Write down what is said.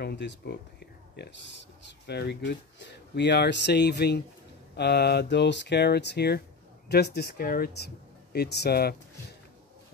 On this book here. Yes, it's very good. We are saving those carrots here. Just this carrot. It's